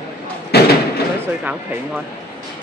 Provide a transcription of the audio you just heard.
水餃皮應該。